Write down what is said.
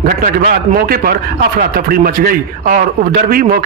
घटना के बाद मौके पर अफरा तफरी मच गई और उपद्रवी मौके।